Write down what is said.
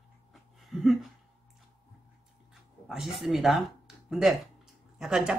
맛있습니다. 근데 약간